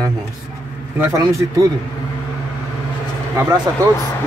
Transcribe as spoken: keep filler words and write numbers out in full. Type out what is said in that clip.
Irmãos. Nós falamos de tudo. Um abraço a todos.